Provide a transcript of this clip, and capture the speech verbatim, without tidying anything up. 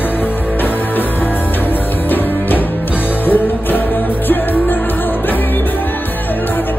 Here I come again now, baby, like a